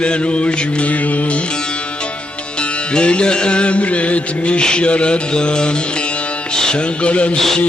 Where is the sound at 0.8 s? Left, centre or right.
Left.